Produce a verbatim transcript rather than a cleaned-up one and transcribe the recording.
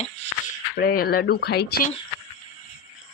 આપણે લડ્ડુ ખાય છે.